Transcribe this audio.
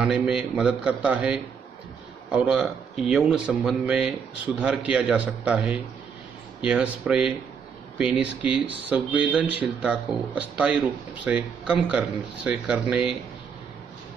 में मदद करता है और यौन संबंध में सुधार किया जा सकता है। यह स्प्रे पेनिस की संवेदनशीलता को अस्थायी रूप से कम करने।